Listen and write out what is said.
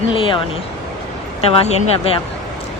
แล้วนี่ แต่ว่าเห็นแวบๆ